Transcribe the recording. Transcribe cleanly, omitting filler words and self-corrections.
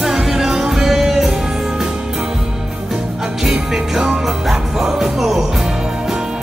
I keep me coming back for more.